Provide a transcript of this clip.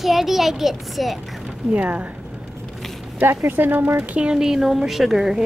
Candy, I get sick. Yeah. Doctor said no more candy, no more sugar.